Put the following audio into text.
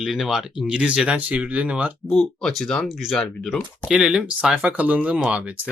Var. İngilizceden çevirileni var. Bu açıdan güzel bir durum. Gelelim sayfa kalınlığı muhabbetine.